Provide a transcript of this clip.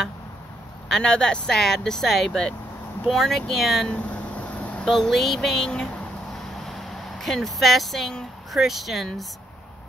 I know that's sad to say, but born again, believing, confessing Christians.